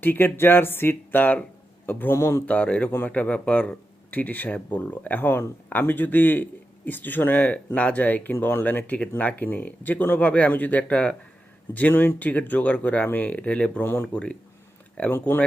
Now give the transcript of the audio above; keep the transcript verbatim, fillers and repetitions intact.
Ticket যার seat তার, ভ্রমণ তার, এরকম একটা ব্যাপার টিটি সাহেব বলল। এখন আমি যদি স্টেশনে না যাই কিংবা অনলাইনে টিকিট না কিনি, যে কোনোভাবে আমি যদি একটা জেনুইন টিকিট জোগাড় করে আমি রেলে ভ্রমণ করি এবং কোনো।